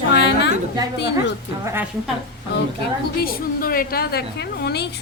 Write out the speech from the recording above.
6 আনা 3 রতি। ওকে, খুবই সুন্দর এটা দেখেন, অনেক।